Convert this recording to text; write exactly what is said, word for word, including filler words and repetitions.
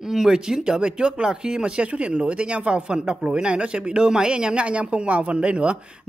mười chín trở về trước là khi mà xe xuất hiện lỗi thì anh em vào phần đọc lỗi này nó sẽ bị đơ máy anh em nhé, anh em không vào phần đây nữa.